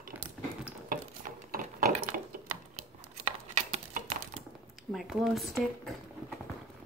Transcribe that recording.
My glow stick.